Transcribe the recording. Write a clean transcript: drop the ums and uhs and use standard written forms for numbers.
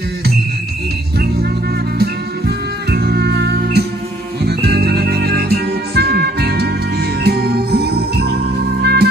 男子女性。好，咱来请咱家己老师进场。